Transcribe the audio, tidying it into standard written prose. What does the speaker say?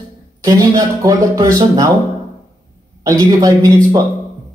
Can you not call that person now? I'll give you 5 minutes po.